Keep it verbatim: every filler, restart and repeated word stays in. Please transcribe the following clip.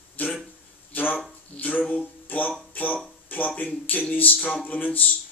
Drip, drop, dribble, plop, plop, plopping kidneys, compliments.